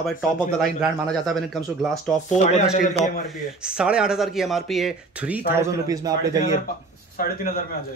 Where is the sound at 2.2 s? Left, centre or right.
Left.